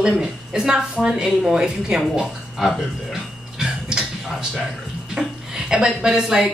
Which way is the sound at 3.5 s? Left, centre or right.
Centre.